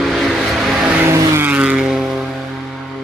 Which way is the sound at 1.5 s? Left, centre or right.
Centre.